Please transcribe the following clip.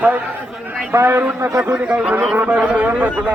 बाहेरून नका कोणी काही बोलू.